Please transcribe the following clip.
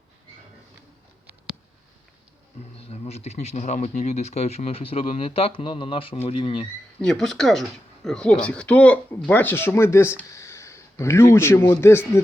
Не знаю, може, технічно грамотні люди скажуть, що ми щось робимо не так, але на нашому рівні. Ні, пусть кажуть. Хлопці, хто бачить, що ми десь глючимо, десь не.